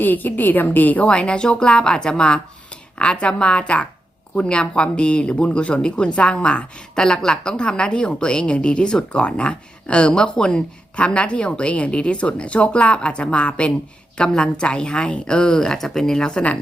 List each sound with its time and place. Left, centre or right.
0.0 s a woman's voice: left
1.0 s a woman's voice: centre